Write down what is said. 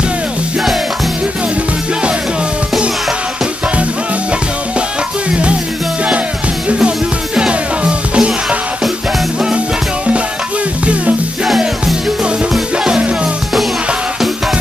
Yeah, you know you in commercial. Put that hump in your back. Sweet Hazel, yeah, you know you in commercial. Put that hump in your back. Sweet Jim, yeah, you know you in commercial. Put that